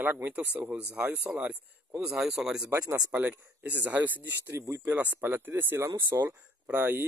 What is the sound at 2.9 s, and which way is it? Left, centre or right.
Speech, right.